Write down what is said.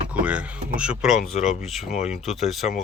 Dziękuję. Muszę prąd zrobić w moim tutaj samochodzie.